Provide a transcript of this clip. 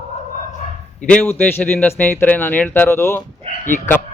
ಇದೇ ಉದ್ದೇಶದಿಂದ ಸ್ನೇಹಿತರೆ ನಾನು ಹೇಳ್ತಾ ಇರೋದು, ಈ.